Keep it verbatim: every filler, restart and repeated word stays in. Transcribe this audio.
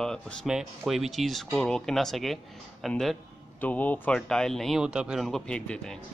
उसमें कोई भी चीज़ को रोक ना सके अंदर, तो वो फर्टाइल नहीं होता, फिर उनको फेंक देते हैं।